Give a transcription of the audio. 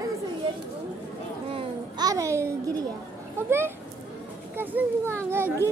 अरे गिर गया। अबे कैसे गिर।